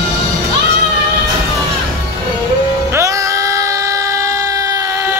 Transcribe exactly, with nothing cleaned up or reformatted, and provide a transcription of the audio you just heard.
Ah!